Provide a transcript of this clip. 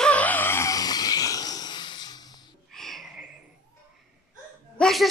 Là, je